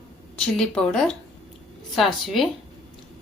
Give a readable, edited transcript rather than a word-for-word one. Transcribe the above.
Chilli powder, ಸಾಸಿವೆ.